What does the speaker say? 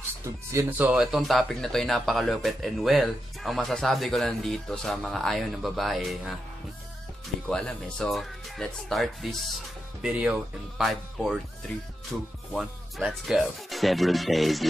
Yun, so, itong topic na to ay napakalupit and well, ang masasabi ko lang dito sa mga ayaw ng babae, ha? Hindi ko alam eh. So, let's start this video in 5, 4, 3, 2, 1. Let's go! Several days.